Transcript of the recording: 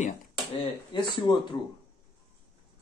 Entra. Esse outro.